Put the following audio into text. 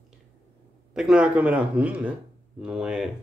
Até que não é uma câmera ruim, né? Não é.